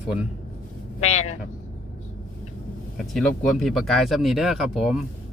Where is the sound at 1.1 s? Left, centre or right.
Left.